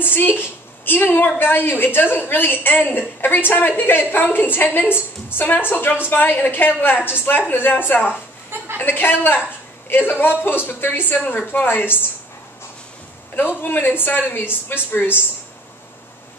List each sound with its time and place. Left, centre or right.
0.0 s a woman's voice: left
11.6 s a woman's voice: left
13.4 s a woman's voice: left